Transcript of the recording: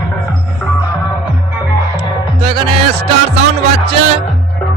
তো এখানে star sound বাজছে।